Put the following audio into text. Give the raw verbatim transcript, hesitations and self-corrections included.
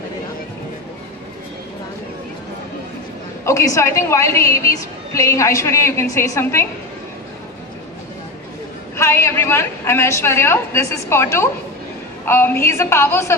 Okay, so I think while the A V is playing, Aishwarya, you can say something. Hi everyone, I'm Aishwarya. This is Potu. Um, he's a power.